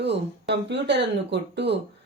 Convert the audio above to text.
ಕಂಪ್ಯೂಟರನ್ನು ಕೊಟ್ಟು.